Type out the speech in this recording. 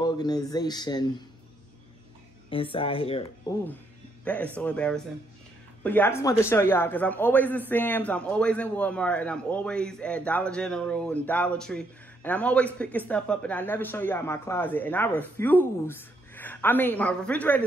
Organization inside here. Ooh, that is so embarrassing. But yeah, I just wanted to show y'all because I'm always in Sam's, I'm always in Walmart, and I'm always at Dollar General and Dollar Tree. And I'm always picking stuff up, and I never show y'all my closet. And I refuse. I mean, my refrigerator